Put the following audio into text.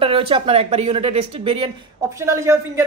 রয়েছে আপনার একবার United state variant, optional হিসেবে ফিঙ্গার।